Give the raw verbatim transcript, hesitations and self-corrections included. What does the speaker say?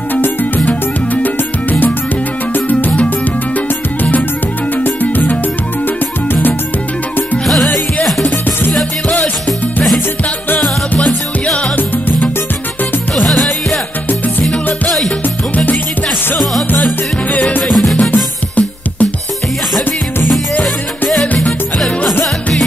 يا حبيبي يا دلالي على الوهراني.